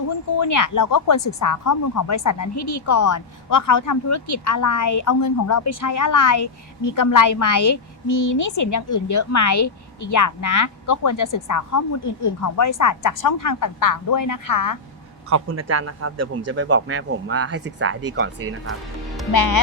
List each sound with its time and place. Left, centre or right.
0.3 s speech: left
2.6 s speech: left
2.8 s a woman's voice: left
15.3 s a man's voice: right
19.3 s speech: left